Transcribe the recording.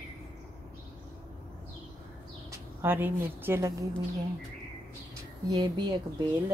हरी मिर्चें लगी हुई हैं। ये भी एक बेल।